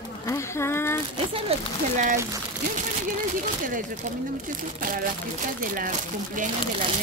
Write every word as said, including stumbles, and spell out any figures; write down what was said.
Ajá. Esas lo- se las, yo, bueno, yo les digo que les recomiendo mucho eso para las fiestas de las cumpleaños de las.